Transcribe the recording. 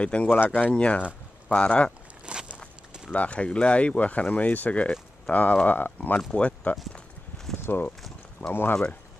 Ahí tengo la caña para. La arreglé ahí, pues René me dice que estaba mal puesta. So, vamos a ver.